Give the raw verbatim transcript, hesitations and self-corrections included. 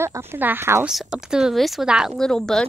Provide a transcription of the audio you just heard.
Up in that house, up the roof where that little bird.